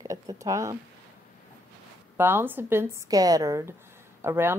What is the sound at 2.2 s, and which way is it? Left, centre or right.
Speech, centre.